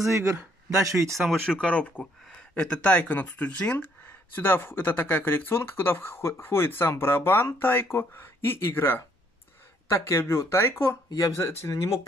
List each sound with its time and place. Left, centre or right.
0.1 s speech: right
1.6 s speech: centre
4.4 s speech: left
11.1 s speech: left
11.7 s speech: left